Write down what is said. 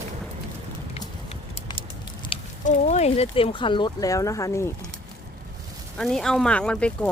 โอ้ยได้เต็มคันรถแล้วนะคะนี่ อันนี้เอาหมากมันไปก่อน